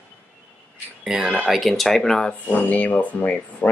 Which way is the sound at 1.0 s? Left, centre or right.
Centre.